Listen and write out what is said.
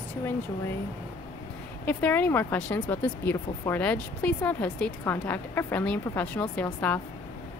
To enjoy. If there are any more questions about this beautiful Ford Edge, please do not hesitate to contact our friendly and professional sales staff.